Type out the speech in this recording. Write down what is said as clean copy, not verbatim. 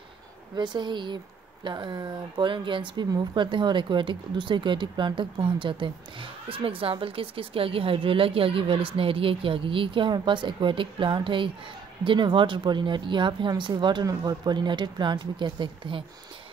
वैसे ही ये pollen grains भी मूव करते हैं और एक्वेटिक दूसरे एक्वेटिक प्लांट तक पहुंच जाते हैं। इसमें एग्जांपल किस किस की आगे, हाइड्रेला की आगे, वेलिसनेरिया की आगे। ये क्या हमारे पास एक्वेटिक प्लांट है जिनमें वाटर पॉलिनेट, या फिर हम इसे water pollinated plant भी कह सकते हैं।